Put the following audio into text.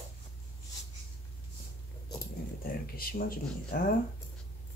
여기다 이렇게 심어줍니다.